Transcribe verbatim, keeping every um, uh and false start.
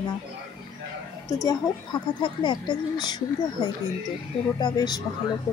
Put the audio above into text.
না। তো যা হোক, ফাঁকা থাকলে একটা জিনিস সুবিধা হয় কিন্তু, পুরোটা বেশ ভালো করে।